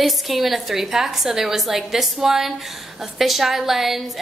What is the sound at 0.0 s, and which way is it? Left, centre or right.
A woman's voice, centre.